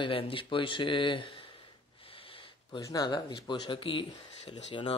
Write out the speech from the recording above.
Moi ben, despois, pois nada, despois aquí seleccionamos.